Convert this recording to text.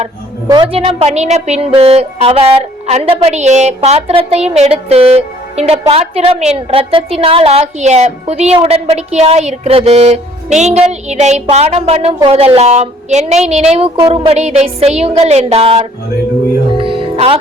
போஜனம் பண்ணின பின்பு அவர் அந்தபடியே பாத்திரத்தையும் எடுத்து, இந்த பாத்திரம் என் இரத்தத்தினால் ஆகிய புதிய உடன்படிக்கையாயிருக்கிறது. நீங்கள் இதை பானம் பண்ணும் போதெல்லாம் என்னை நினைவு கூறும்படி இதை செய்யுங்கள் என்றார். Hallelujah.